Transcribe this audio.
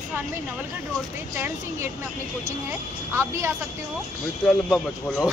राजस्थान में नवलगढ़ रोड पे चरण सिंह गेट में अपनी कोचिंग है, आप भी आ सकते हो। इतना लंबा मत बोलो।